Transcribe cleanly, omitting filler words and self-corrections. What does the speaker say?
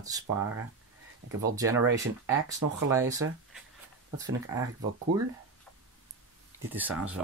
Te sparen. Ik heb wel Generation X nog gelezen. Dat vind ik eigenlijk wel cool. Dit is trouwens wel.